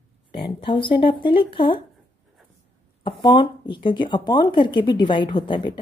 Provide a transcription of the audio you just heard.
10,000 आपने लिखा, अपॉन, क्योंकि अपॉन करके भी डिवाइड होता है बेटा।